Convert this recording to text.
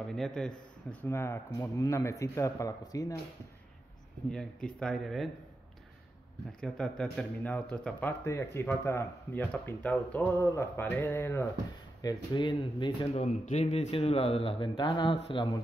Gabinetes, es como una mesita para la cocina. Y aquí está aire, ven. Aquí ya está terminado toda esta parte. Aquí falta, ya está pintado todo, las paredes, el trim, viene siendo un trim, viene siendo las ventanas, la.